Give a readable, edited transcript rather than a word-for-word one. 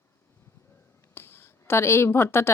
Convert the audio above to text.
তার এই ভর্তাটা।